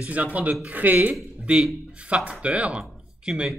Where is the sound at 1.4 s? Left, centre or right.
Centre.